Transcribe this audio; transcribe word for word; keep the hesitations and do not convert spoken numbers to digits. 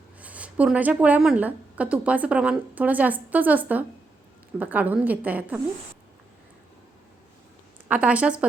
पुरणाच्या पोळ्या म्हणलं का तुपाचं प्रमाण थोडं जास्तच असतं. काढून घेत आहे आता मी. आता अशाच.